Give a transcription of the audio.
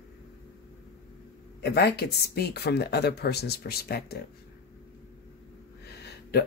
If I could speak from the other person's perspective, the